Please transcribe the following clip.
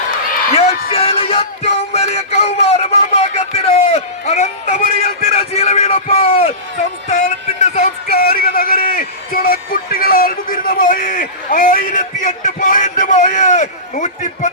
ഏഷ്യയിലെ ഏറ്റവും വലിയ കൗമാര മാമാങ്കത്തിന് അനന്തപുരിയിൽ തിരശീല വീണപ്പോൾ സംസ്ഥാനത്തിന്റെ സാംസ്കാരിക നഗരി ചുണക്കുട്ടികളാൽ മുഖരിതമായി 1008 പോയിന്റുമായി 110.